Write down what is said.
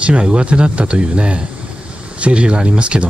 枚上手だったというね、セリフがありますけど。